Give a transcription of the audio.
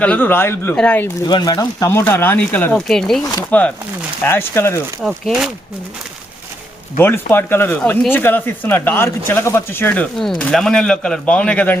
Colour royal blue. Royal blue. ఇదిగోండి madam, tomato రాణి colour. Okay అండి. Super ash colour. Gold spot colour. మంచి colours ఇస్తున్నా. Dark చిలక పచ్చ shade, lemon yellow colour. బాగున్నాయి కదండి.